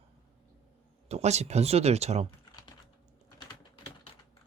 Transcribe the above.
똑같이 변수들처럼.